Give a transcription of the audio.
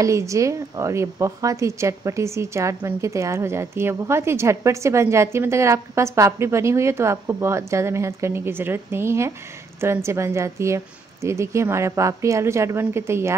लीजिए और ये बहुत ही चटपटी सी चाट बन के तैयार हो जाती है। बहुत ही झटपट से बन जाती है। मतलब अगर आपके पास पापड़ी बनी हुई है तो आपको बहुत ज़्यादा मेहनत करने की ज़रूरत नहीं है, तुरंत से बन जाती है। तो ये देखिए हमारा पापड़ी आलू चाट बन के तैयार।